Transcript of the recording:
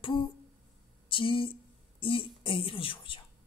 G, E, A 이런 식으로 오죠.